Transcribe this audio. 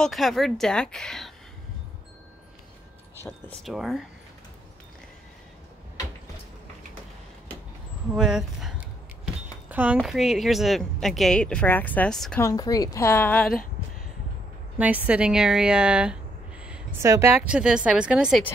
Covered deck. Shut this door. With concrete, here's a gate for access, concrete pad, nice sitting area. So back to this, I was going to say